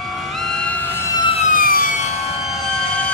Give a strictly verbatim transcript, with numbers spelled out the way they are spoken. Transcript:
(no speech)